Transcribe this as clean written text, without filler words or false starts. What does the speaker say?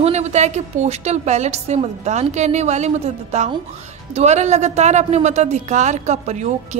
उन्होंने बताया कि पोस्टल बैलेट से मतदान करने वाले मतदाताओं द्वारा लगातार अपने मताधिकार का प्रयोग किया।